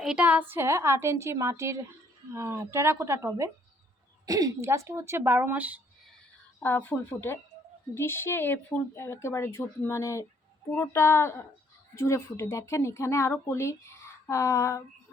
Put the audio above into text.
এটা আছে 8 ইঞ্চি মাটির টেরাকোটা টবে। গাছটা হচ্ছে 12 মাস ফুল ফুটে। গ্রীষ্মে এ ফুল একেবারে ঝোপ মানে পুরোটা জুড়ে ফুটে। দেখেন এখানে আরও কলি।